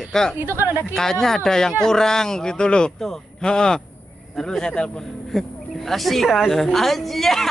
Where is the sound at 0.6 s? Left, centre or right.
Right.